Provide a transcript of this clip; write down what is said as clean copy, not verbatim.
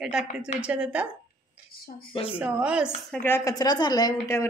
काय टाकते तू याच्यात आता? सॉस. सगळा कचरा झालाय ओट्यावर.